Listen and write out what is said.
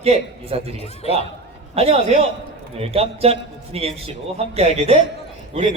함께 인사드리겠습니다. 안녕하세요. 오늘 깜짝 오프닝 MC로 함께하게 된 우리는.